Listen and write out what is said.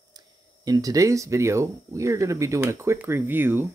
In today's video, we are going to be doing a quick review.